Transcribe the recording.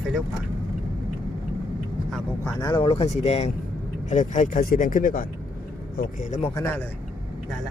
ไฟเลี้ยวขวา มองขวานะระวังรถคันสีแดง ให้คันสีแดงขึ้นไปก่อน โอเค แล้วมองข้างหน้าเลยได้ละ